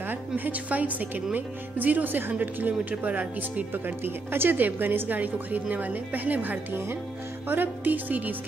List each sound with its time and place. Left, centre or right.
0.1 s speech: right
3.7 s speech: right